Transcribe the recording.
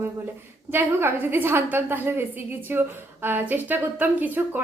বলে। যাই হোক, আমি যদি জানতাম তাহলে বেশি কিছু চেষ্টা করতাম কিছু।